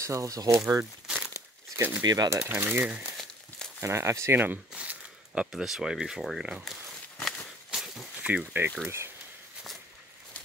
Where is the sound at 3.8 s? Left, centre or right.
Right.